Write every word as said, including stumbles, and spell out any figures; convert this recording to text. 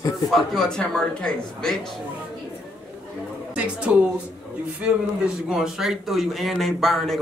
Fuck your attempt murder case, bitch. Six tools. You feel me? Them bitches going straight through you and they burn. They